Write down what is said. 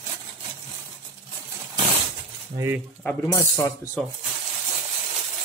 Aí, abriu mais fácil, pessoal.